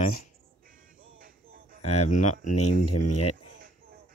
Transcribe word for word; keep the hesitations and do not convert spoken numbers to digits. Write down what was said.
I have not named him yet.